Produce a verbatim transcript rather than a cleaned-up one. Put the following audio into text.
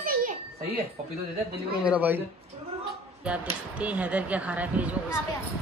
सही है, पप्पी तो दे दे। ये मेरा भाई। आप देख सकते हैं हैदर क्या खा रहा है फ्रिज में घुस के।